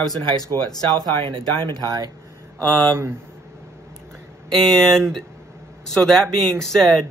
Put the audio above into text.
I was in high school at South High and at Dimond High. And so that being said,